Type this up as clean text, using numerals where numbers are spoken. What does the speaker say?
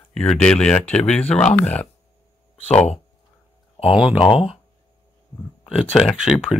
your daily activities around that. So, all in all, it's actually a pretty